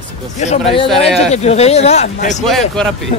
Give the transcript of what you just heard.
Io sono partito da Reggio che pioveva, ma e qua è ancora peggio.